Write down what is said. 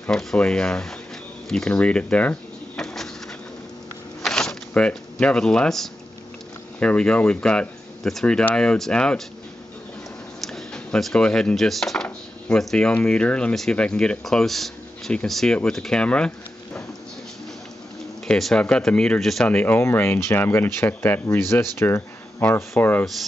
Hopefully you can read it there. But nevertheless, here we go. We've got the three diodes out. Let's go ahead and just, with the ohmmeter, let me see if I can get it close so you can see it with the camera. Okay, so I've got the meter just on the ohm range. Now I'm going to check that resistor R406.